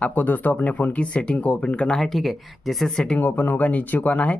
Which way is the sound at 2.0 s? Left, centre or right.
Centre.